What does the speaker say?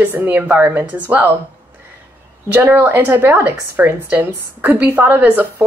In the environment as well. General antibiotics, for instance, could be thought of as a